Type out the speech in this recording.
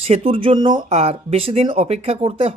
সেতুর জন্য আর বেশি দিন অপেক্ষা করতে।